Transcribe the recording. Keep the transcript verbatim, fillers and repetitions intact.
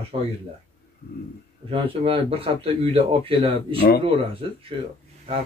Shogirdlar. O'shaning uchun mana bir hafta uyda olib kelib ichib turaverasiz. Shu.